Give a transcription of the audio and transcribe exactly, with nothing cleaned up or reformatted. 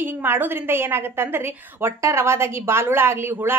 ಹಿಂಗೆ ಮಾಡೋದ್ರಿಂದ ಏನಾಗುತ್ತೆ ಅಂದ್ರೆ ರೀ, ಒಟ್ಟ ರವಾದಾಗಿ ಬಾಲುಳ ಆಗಲಿ ಹುಳ.